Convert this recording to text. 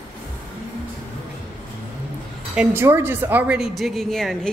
And George is already digging in. He